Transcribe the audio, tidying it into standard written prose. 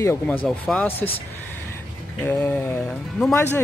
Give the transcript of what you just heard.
Algumas alfaces. No mais é